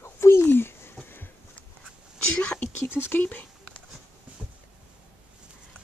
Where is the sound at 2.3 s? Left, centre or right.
Left.